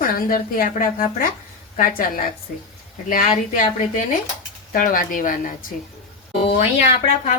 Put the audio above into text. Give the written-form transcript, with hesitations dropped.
પણ અંદરથી આપણા ફાફડા કાચા લાગશે. એટલે આ રીતે આપણે તેને તળવા દેવાના છે. તો અહીંયા આપણા